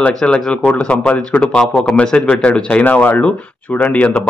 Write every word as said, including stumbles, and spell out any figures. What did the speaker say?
లక్షల లక్షల కోట్లు సంపాదించుకుంటూ పాపం ఒక మెసేజ్ పెట్టాడు, చైనా వాళ్ళు చూడండి ఎంత.